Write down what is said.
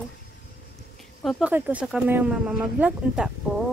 Gwapa kay ko sa camera, mama. Mag-vlog unta ko.